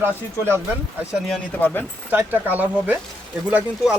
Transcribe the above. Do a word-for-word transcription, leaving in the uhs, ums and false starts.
রাশি চলে আসবেন, আইসা নিয়ে নিতে পারবেন। চারটা কালার হবে এগুলা কিন্তু।